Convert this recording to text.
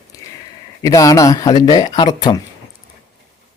ഇതാണ് അതിന്റെ അർത്ഥം.